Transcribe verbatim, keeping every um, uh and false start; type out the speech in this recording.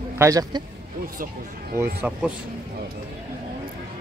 Қай жақта? Ойық совхоз. Ойық совхоз.